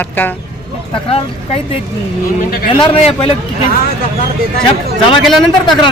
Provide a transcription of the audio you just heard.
का? तक्रार काही ते देणार नाही. पहिले जमा केल्यानंतर तक्रार.